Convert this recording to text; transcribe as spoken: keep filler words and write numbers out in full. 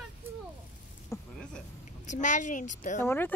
What is it? It's a measuring spoon. I wonder if